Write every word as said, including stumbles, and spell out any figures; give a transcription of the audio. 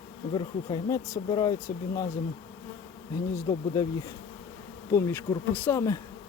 Вверху хай мед собирають собі на зиму. Гніздо буде в їх поміж корпусами.